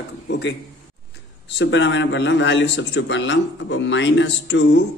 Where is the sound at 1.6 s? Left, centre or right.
Left.